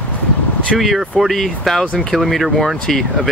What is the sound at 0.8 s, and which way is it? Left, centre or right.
Speech, centre.